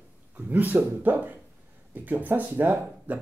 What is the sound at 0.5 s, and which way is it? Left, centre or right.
Speech, right.